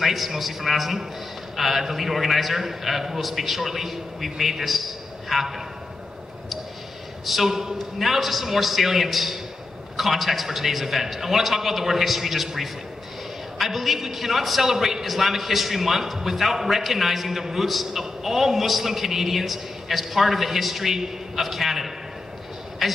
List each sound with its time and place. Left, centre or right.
0.0 s a man's voice: centre
7.4 s a man's voice: centre
8.0 s a man's voice: centre
22.8 s a sound: centre